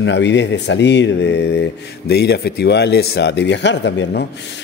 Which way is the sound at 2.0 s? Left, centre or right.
Left.